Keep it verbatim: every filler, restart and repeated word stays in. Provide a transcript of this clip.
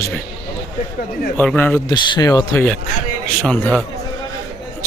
আসবে। বরগুনার উদ্দেশ্যে অথই এক সন্ধ্যা।